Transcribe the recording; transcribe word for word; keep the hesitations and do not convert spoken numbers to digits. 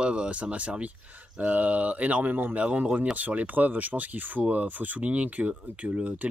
Ça m'a servi euh, énormément. Mais avant de revenir sur l'épreuve, je pense qu'il faut, euh, faut souligner que, que le